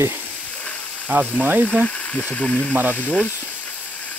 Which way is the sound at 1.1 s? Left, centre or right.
Right.